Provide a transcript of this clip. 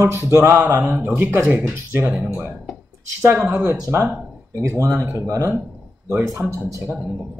주더라라는 여기까지가 그 주제가 되는 거예요. 시작은 하루였지만 여기서 원하는 결과는 너의 삶 전체가 되는 겁니다.